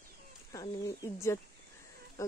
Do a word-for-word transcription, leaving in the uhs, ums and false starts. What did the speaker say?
अनि इज्जत।